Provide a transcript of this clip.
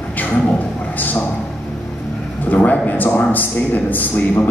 I trembled at what I saw, for the ragman's arm stayed at its sleeve and